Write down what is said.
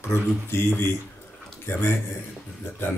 Produttivi che a me danno.